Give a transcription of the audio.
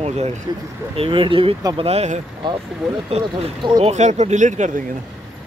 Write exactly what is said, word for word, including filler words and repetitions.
हो जाएगा। ये वीडियो भी इतना बनाया है। आपको बोला थोड़ा थोड़ा थोड़ा। वो खैर फिर डिलीट कर देंगे ना।